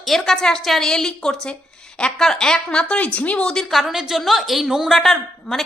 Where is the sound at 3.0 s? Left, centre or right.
Left.